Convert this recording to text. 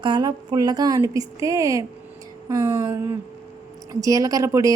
ఒకవేళ పుల్లగా అనిపిస్తే జీలకర్ర పొడి.